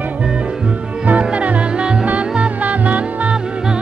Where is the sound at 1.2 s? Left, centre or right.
Right.